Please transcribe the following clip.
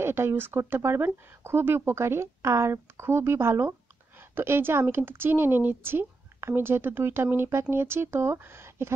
এটা ইউজ করতে পারবেন, খুবই উপকারী আর খুবই ভালো। তো এই যে আমি কিন্তু চিনি নিয়ে নিচ্ছি, আমি যেহেতু দুইটা মিনি প্যাক নিয়েছি তো এখানে।